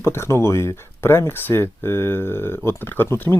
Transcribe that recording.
По технології премікси, от, наприклад, Нутрімін.